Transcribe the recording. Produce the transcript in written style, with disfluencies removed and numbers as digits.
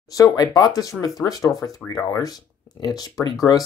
So I bought this from a thrift store for $3. It's pretty gross.